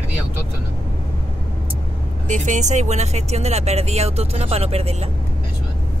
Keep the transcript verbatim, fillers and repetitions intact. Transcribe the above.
Perdiz autóctona. Defensa y buena gestión de la perdiz autóctona para no perderla. Eso es.